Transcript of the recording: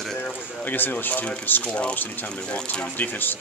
Against an LSU team that can score almost any time they want to. Defense.